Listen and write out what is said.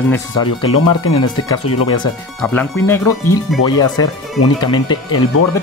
Es necesario que lo marquen. En este caso yo lo voy a hacer a blanco y negro y voy a hacer únicamente el borde.